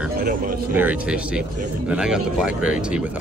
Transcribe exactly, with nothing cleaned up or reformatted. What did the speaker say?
Very tasty. And then I got the blackberry tea with